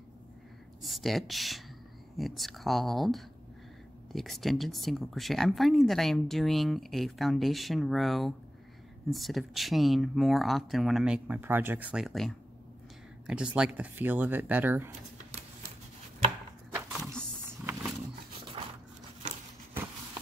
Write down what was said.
stitch. It's called the extended single crochet. I'm finding that I am doing a foundation row instead of chain more often when I make my projects lately. I just like the feel of it better. Let me see.